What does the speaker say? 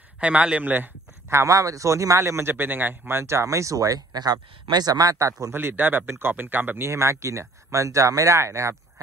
ให้ม้าเล็มเลย ถามว่าโซนที่ม้าเล็มมันจะเป็นยังไง มันจะไม่สวยนะครับ ไม่สามารถตัดผลผลิตได้แบบเป็นกอบเป็นกำแบบนี้ให้ม้ากินเนี่ย มันจะไม่ได้นะครับ